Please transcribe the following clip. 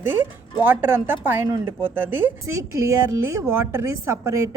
Water అంతా పైన ఉండిపోతుంది. See clearly, water is separated.